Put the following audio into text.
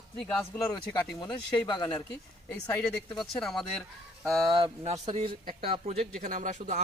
গাছগুলো রয়েছে কাটিমনের সেই বাগানে আর কি। এই সাইডে দেখতে পাচ্ছেন আমাদের নার্সারির একটা প্রজেক্ট, যেখানে আমরা শুধু